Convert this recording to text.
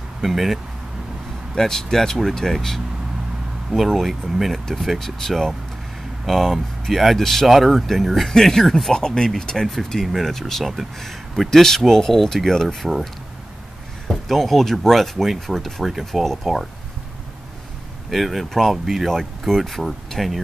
A minute. That's what it takes. Literally a minute to fix it. So if you add the solder, then you're involved maybe 10-15 minutes or something. But this will hold together for, don't hold your breath waiting for it to freaking fall apart. It'll probably be like good for 10 years.